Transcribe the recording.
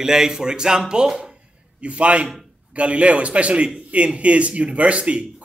Galilei, for example, you find Galileo, especially in his university.